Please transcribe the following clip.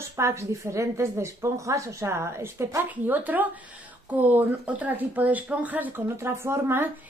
Packs diferentes de esponjas, o sea, este pack y otro con otro tipo de esponjas, con otra forma.